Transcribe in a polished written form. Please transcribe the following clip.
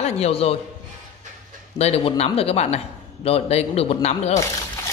Là nhiều rồi. Đây được một nắm rồi các bạn này. Rồi đây cũng được một nắm nữa rồi.